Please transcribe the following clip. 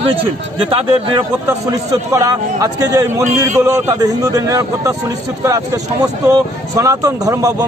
মিছিল যে তাদের নিরাপত্তা সুনিশ্চিত করা, আজকে যে এই মন্দিরগুলো তাদের হিন্দুদের নিরাপত্তা সুনিশ্চিত করা, আজকে সমস্ত সনাতন ধর্মাবলম্বী।